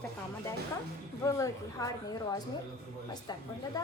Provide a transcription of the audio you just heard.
Така моделька, великий гарний розмір. Ось так виглядає.